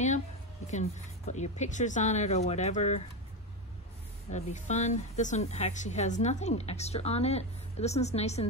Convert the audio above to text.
You can put your pictures on it or whatever. That'd be fun. This one actually has nothing extra on it, but this one's nice and